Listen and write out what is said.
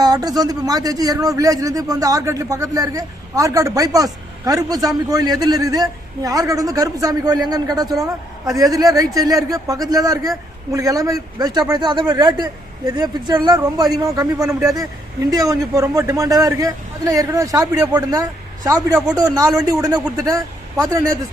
Address வந்து இப்போ மாற்றி வச்சு ஏற்கனவே வில்லேஜ்லேருந்து இப்போ வந்து ஆற்காட்டில் பக்கத்தில் இருக்குது. ஆற்காடு பைபாஸ் கருப்புசாமி கோயில் எதிரில் இருக்குது. நீங்கள் ஆற்காடு வந்து கருப்புசாமி கோயில் எங்கன்னு கேட்டால் சொல்லுவாங்க. அது எதிரிலே ரைட் சைட்லேயே இருக்குது, பக்கத்துலேயே தான் இருக்குது. உங்களுக்கு எல்லாமே பெஸ்ட்டாக பண்ணி. அதே மாதிரி ரேட்டு எதுவுமே ஃபிக்ஸடில் ரொம்ப அதிகமாக கம்மி பண்ண முடியாது. இந்தியா கொஞ்சம் இப்போ ரொம்ப டிமாண்டாகவே இருக்குது. அதில் ஏற்கனவே ஷாப் வீடியோ போட்டிருந்தேன். ஷாப் வீடியோ போட்டு ஒரு 4 வண்டி உடனே கொடுத்துட்டேன். பார்த்தீங்கன்னா நேற்று.